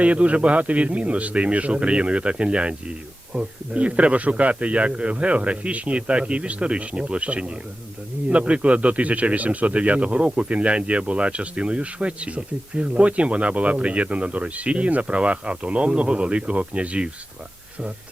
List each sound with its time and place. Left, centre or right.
0.0 s a man's voice: right